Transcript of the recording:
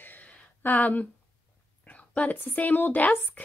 But it's the same old desk.